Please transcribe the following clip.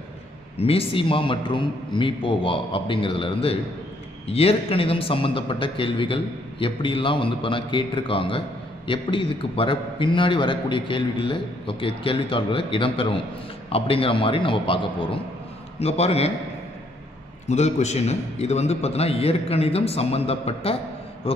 மீசிமா மற்றும் மீபோவா அப்படிங்கிறதுலேருந்து இயற்கணிதம் சம்பந்தப்பட்ட கேள்விகள் எப்படியெல்லாம் வந்து இப்போ கேட்டிருக்காங்க, எப்படி இதுக்கு பின்னாடி வரக்கூடிய கேள்விகளில் ஓகே கேள்வித்தாள்களை இடம்பெறும் அப்படிங்கிற மாதிரி நம்ம பார்க்க போகிறோம். இங்கே பாருங்கள், முதல் கொஷின் இது வந்து பார்த்தீங்கன்னா இயற்கணிதம் சம்பந்தப்பட்ட.